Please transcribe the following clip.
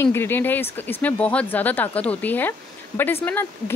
Ingredient है, इसमें बहुत ज़्यादा ताकत होती है, बट इसमें ना।